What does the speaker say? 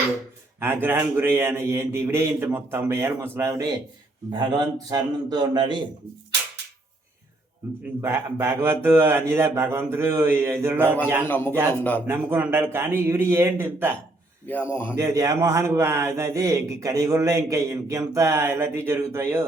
ఆగ్రహానికి గురయ్యాను. ఏంటి ఈవిడే ఇంత 90 ఏళ్ళ ముసలావిడే భగవంతు శరణంతో ఉండాలి, భగవత్ అనేది భగవంతుడు ఎదురులో నమ్ముకుని ఉండాలి. నమ్ముకుని ఉండాలి. కానీ ఈవిడ ఏంటి ఇంత వ్యామోహం. వ్యామోహానికి అనేది ఇంక కలియుగంలో ఇంకా ఇంకెంత ఎలాంటివి జరుగుతాయో.